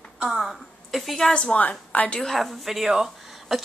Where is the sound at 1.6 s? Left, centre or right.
Left.